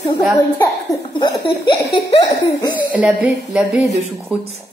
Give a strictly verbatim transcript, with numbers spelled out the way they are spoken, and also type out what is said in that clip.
Là. La baie, la baie de choucroute.